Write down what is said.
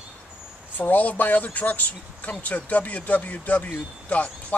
For all of my other trucks, come to www.